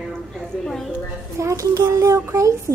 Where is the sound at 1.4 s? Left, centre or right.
Right.